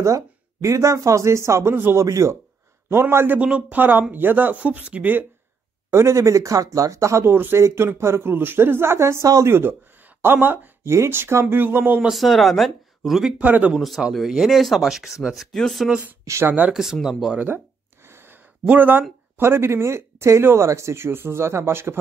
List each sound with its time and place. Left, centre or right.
0.0 s speech: right
3.3 s speech: centre
5.9 s speech: right
12.1 s speech: centre
13.4 s speech: centre
13.7 s speech: centre
16.4 s speech: centre
16.7 s speech: centre
18.0 s a sound: right
19.3 s speech: right